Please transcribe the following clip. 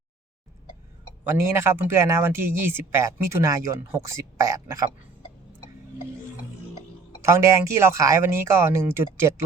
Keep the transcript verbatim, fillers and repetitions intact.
วันนี้นะครับเพื่อนๆนะวันที่ ยี่สิบแปด มิถุนายน หกสิบแปด นะครับ ทองแดงที่เราขายวันนี้ก็ หนึ่งจุดเจ็ด